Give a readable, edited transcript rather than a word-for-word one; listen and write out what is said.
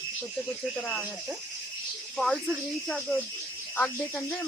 ಕೊಚ್ಚೆ ಕೊಚ್ಚೆ ಥರ ಆಗತ್ತೆ. ಫಾಲ್ಸಿಗೆ ರೀಚ್ ಆಗಬೇಕಂದ್ರೆ.